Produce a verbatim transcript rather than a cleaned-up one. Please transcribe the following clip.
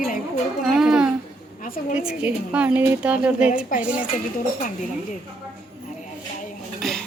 हां, तेच की, पाणी इथं आल्यावर द्यायचं. पाहिजे नाही चढली तरच पाणी लागले. अरे काय.